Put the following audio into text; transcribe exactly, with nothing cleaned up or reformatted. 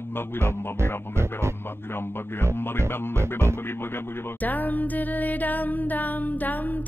Dum diddly dum dum dum.